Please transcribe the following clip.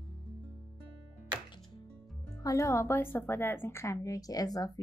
حالا با استفاده از این خمیرهایی که اضافی.